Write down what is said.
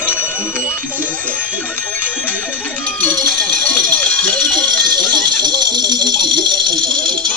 其中一间手术。